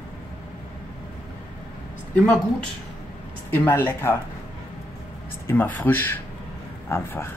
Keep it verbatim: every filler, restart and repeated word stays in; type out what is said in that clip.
Ist immer gut, ist immer lecker, ist immer frisch. Einfach.